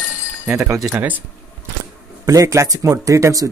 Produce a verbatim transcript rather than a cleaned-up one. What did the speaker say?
నేనైతే collect చేసిన guys. Play classic mode three times.